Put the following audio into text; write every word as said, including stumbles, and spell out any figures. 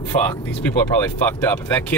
Fuck, these people are probably fucked up. If that kid